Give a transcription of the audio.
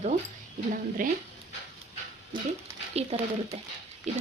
ಇಲ್ಲ ಅಂದರೆ ನೋಡಿ, ಈ ಥರ ಬರುತ್ತೆ. ಇದು.